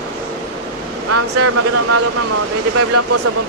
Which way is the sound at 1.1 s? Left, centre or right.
Right.